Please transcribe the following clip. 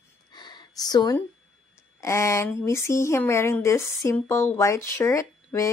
soon. And we see him wearing this simple white shirt.